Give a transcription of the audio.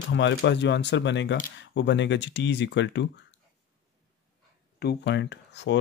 तो हमारे पास जो आंसर बनेगा वो बनेगा जी t is equal to 2.4।